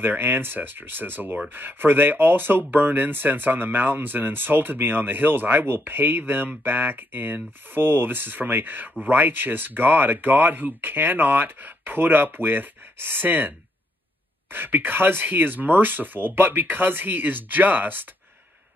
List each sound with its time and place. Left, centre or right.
0.0 s speech: right
14.5 s speech: right